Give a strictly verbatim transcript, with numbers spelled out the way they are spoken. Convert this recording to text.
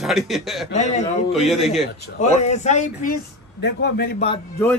साड़ी है। नहीं नहीं, तो ये देखिए। और ऐसा ही पीस देखो मेरी बात जो।